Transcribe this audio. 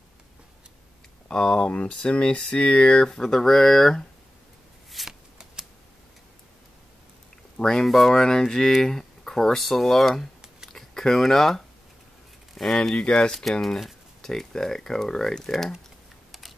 Simisear for the rare. Rainbow Energy, Corsola, Kakuna, and you guys can take that code right there.